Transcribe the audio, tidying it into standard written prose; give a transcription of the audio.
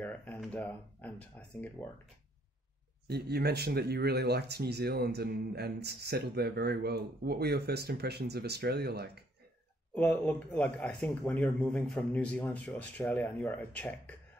And I think it worked. You mentioned that you really liked New Zealand and settled there very well. What were your first impressions of Australia like? Well, look, like I think when you're moving from New Zealand to Australia and you're a Czech,